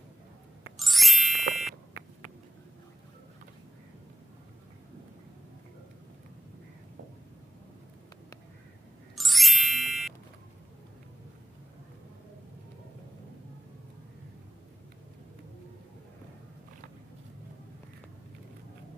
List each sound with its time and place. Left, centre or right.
0.7 s music: centre
1.5 s a sound: centre
9.1 s music: centre